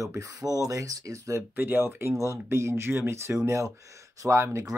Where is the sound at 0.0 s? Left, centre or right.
Right.